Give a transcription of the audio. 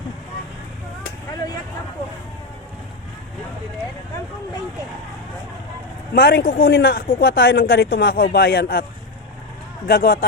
Saluyot lang po. Kangkong 20. Maring kukunin na kukuha tayo ng ganito, mga kababayan, at gagawa tayo.